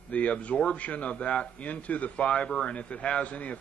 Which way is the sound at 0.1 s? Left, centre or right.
Left.